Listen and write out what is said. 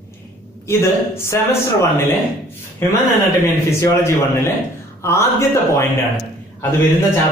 ഇത് semester 1-ലെ human anatomy and physiology 1-ലെ ആദ്യത്തെ point ആണ്. അത് വരുന്ന.